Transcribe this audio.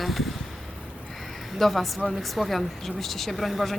Do Was, wolnych Słowian, żebyście się, broń Boże,